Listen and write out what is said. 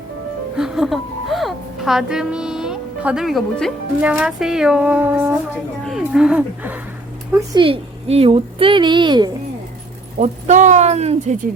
다듬이가 뭐지? 안녕하세요. 혹시 이 옷들이 어떤 재질?